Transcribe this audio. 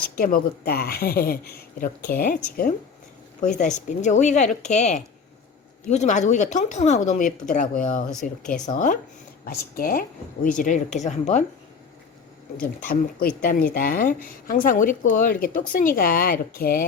맛있게 먹을까? 이렇게 지금 보시다시피 이제 오이가 이렇게 요즘 아주 오이가 통통하고 너무 예쁘더라고요. 그래서 이렇게 해서 맛있게 오이지를 이렇게 좀 한번 좀 담고 있답니다. 항상 오리꼴 이렇게 똑순이가 이렇게.